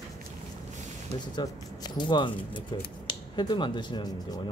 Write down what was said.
근데 진짜 구관 이렇게 헤드 만드시는 게 원형.